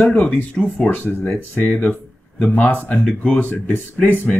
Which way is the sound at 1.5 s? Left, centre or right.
Left.